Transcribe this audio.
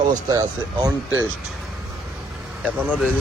অবস্থায় আছে, on test, এখনো।